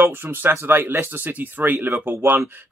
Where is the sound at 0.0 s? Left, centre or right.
Right.